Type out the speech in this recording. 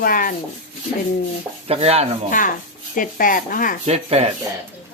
วานเป็น จักรยานนะหมอ ค่ะ78เนาะค่ะ 78 แปด